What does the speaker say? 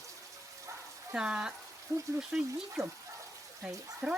Та куплю щось дітям. Та й.